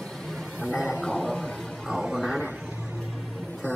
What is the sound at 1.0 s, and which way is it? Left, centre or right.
Music, centre.